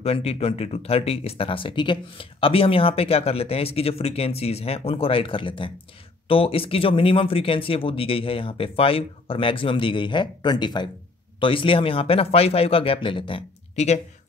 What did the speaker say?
20, 20 to 30, इस तरह से, ठीक है। अभी हम यहाँ पे क्या कर लेते हैं, इसकी जो फ्रीक्वेंसीज हैं उनको राइट कर लेते हैं। तो इसकी जो मिनिमम फ्रीक्वेंसी है वो दी गई है यहाँ पे 5 और मैक्सिमम दी गई है 25। तो इसलिए हम यहाँ पे ना 5 5 का गैप ले लेते हैं, ठीक है।